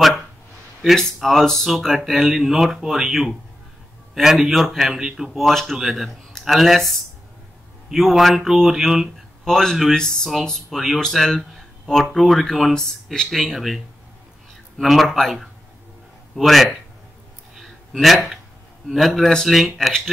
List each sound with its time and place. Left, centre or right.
0.9 s speech: centre
9.5 s speech: centre
17.6 s a sound: centre
18.9 s speech: centre